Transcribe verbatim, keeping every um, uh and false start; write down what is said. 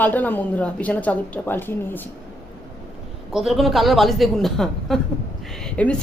পাল্টালাম বন্ধুরা, বিছানার চাদরটা পাল্টিয়ে নিয়েছি। কত রকমের কালার বালিশ দেখুন না, এমনি।